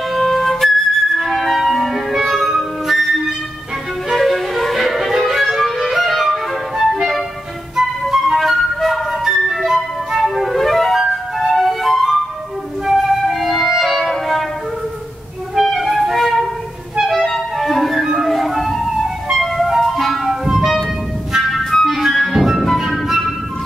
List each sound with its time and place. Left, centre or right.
0.1 s flute: centre
4.1 s music: centre
8.4 s flute: centre
12.8 s music: centre
15.5 s music: centre
18.1 s flute: centre
19.3 s music: centre
21.5 s music: centre
22.8 s flute: centre